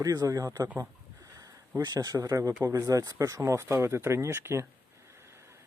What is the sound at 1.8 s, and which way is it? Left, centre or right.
Speech, right.